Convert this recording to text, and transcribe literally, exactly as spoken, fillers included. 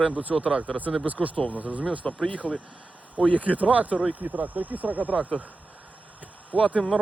Оренду цього трактора. Це не безкоштовно. Зрозуміло, що там приїхали. Ой, який трактор, ой, який трактор, який срака трактор. Платимо.